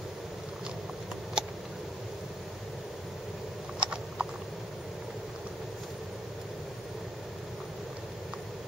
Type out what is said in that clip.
(no speech)